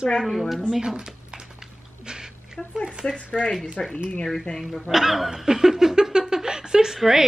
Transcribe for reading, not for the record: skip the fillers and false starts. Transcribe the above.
Crappy ones. Let me help. That's like 6th grade. You start eating everything before. 6th grade.